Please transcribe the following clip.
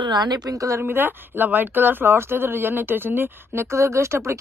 రాణి pink colour మీద ఇలా white colour flowers అయితే డిజైన్ అయితే వచ్చింది. నెక్ దగ్గర వచ్చేటప్పటికి.